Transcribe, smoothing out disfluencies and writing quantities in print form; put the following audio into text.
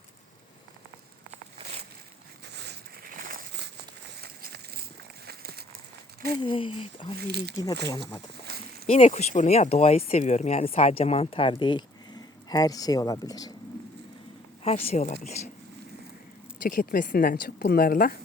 Evet. Ay yine dayanamadım. Yine kuşburnu ya, doğayı seviyorum. Yani sadece mantar değil. Her şey olabilir. Her şey olabilir. Tüketmesinden çok bunlarla.